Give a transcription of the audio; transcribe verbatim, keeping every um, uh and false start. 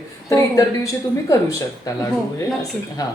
तर इतर दिवशी तुम्ही करू शकता लाडू हो, हे असं. हा.